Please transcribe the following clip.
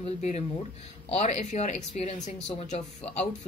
Will be removed, or if you are experiencing so much of outflow.